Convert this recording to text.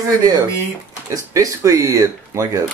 We do. It's basically like a